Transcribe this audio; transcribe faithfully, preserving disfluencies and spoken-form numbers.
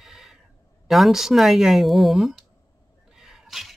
Dan sny jy hom.